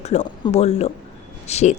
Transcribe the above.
উঠল, বলল, সে।